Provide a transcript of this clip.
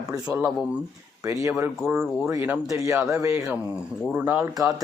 அப்படி சொல்லவும் பெரியவருக்குள் ஒரு இனம் தெரியாத வேகம். ஒரு நாள் காத்து.